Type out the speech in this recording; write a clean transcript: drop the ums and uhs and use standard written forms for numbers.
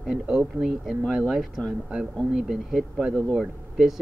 And openly in my lifetime, I've only been hit by the Lord.